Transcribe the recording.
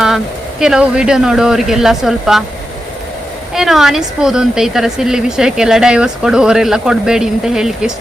ಕೆಲವು ವಿಡಿಯೋ ನೋಡುವವರಿಗೆಲ್ಲ ಸ್ವಲ್ಪ ಏನೋ ಅನಿಸ್ಬೋದು ಅಂತ, ಈ ಥರ ಸಿಲ್ಲಿ ವಿಷಯಕ್ಕೆಲ್ಲ ಡೈವರ್ಸ್ ಕೊಡುವವರೆಲ್ಲ ಕೊಡಬೇಡಿ ಅಂತ ಹೇಳಲಿಕ್ಕೆ.